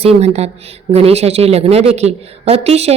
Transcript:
म्हणतात. गणेशाचे लग्न देखील अतिशय.